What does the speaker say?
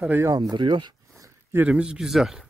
Kareyi andırıyor. Yerimiz güzel.